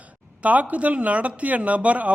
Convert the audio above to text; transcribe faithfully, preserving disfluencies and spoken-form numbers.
தாக்குதல் நடத்திய நபர்.